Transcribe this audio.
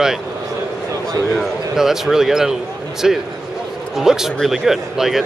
Right. So yeah. No, that's really good. I see, it looks really good. Like